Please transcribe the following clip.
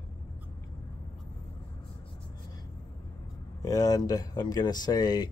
And I'm going to say